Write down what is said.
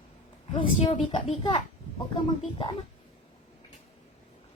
Close your bika-bika. Huwag kang magbika, anak.